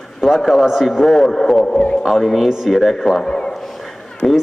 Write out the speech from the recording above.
Plakala si gorko, ali nisi rekla. Nisi.